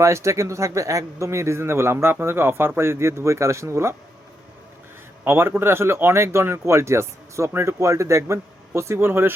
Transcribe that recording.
প্রাইসটা কিন্তু থাকবে একদমই রিজনেবল। আমরা আপনাদেরকে অফার প্রাইস দিয়ে দেবো এই কালেকশনগুলো। ওভারকোটের আসলে অনেক ধরনের কোয়ালিটি আছে, সো আপনি একটু কোয়ালিটি দেখবেন, পসিবল হলে।